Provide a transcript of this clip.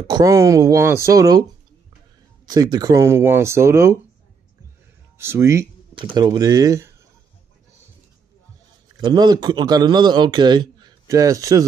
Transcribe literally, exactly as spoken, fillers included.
Chrome of Juan Soto. Take the chrome of Juan Soto. Sweet. Put that over there. Another, I got another, okay. Jazz Chisholm.